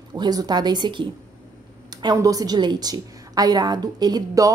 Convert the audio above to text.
O resultado é esse aqui. É um doce de leite airado, ele